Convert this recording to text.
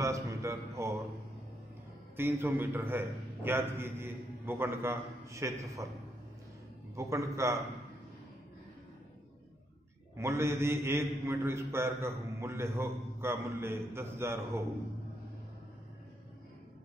50 metre और 300 metre है। ज्ञात कीजिए भूखंड का क्षेत्रफल। भूखंड का मूल्य यदि 1 मीटर स्क्वायर का मूल्य 10,000 हो।